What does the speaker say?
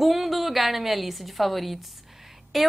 Segundo lugar na minha lista de favoritos, eu